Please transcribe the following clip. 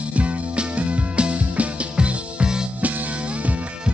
(no speech)